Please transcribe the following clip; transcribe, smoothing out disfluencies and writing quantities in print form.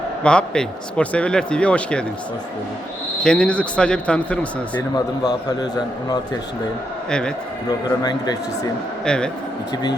Vahap Bey, Spor Severler TV'ye hoş geldiniz. Hoş bulduk. Kendinizi kısaca bir tanıtır mısınız? Benim adım Vahap Ali Özen, 16 yaşındayım. Evet, Greco-Romen güreşçisiyim. evet.